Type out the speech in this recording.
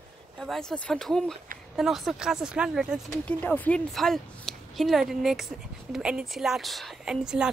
Wer weiß, was Phantom da noch so krasses plant, Leute. Also wir gehen da auf jeden Fall hin, Leute, nächsten mit dem NEC Large.